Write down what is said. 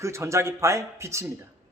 그 전자기파의 빛입니다.